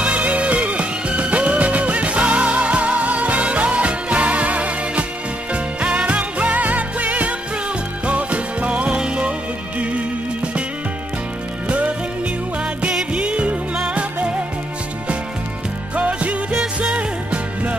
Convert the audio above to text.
You. Ooh, it's over now, and I'm glad we're through, 'cause it's long overdue. Loving you, I gave you my best, 'cause you deserve.